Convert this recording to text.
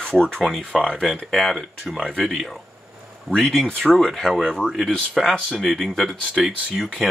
425 and add it to my video. Reading through it, however, it is fascinating that it states you can